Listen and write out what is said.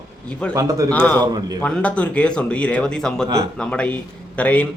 ഇവൾ പണ്ടത്തെ ഒരു കേസ് ഓർമ്മയില്ലേ? പണ്ടത്തെ ഒരു കേസുണ്ട്. ഈ രേവതി സമ്പത്ത് നമ്മുടെ ഈ ഇത്രയും.